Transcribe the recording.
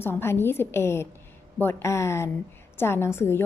2021 บทอ่านจากหนังสือโย